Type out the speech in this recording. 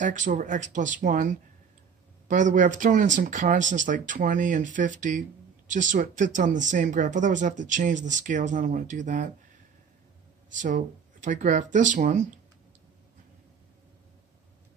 X over x plus 1. By the way, I've thrown in some constants like 20 and 50 just so it fits on the same graph. Otherwise, I have to change the scales, and I don't want to do that. So if I graph this one,